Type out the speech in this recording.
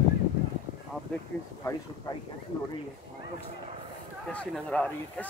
आप देखिए सफाई सुथराई कैसी हो रही है, कैसी नज़र आ रही है, कैसी।